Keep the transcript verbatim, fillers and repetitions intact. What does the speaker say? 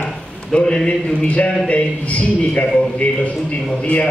Doblemente humillante y cínica con que en los últimos días.